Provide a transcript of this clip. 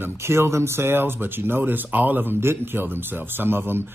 Them kill themselves, but you notice all of them didn't kill themselves. Some of them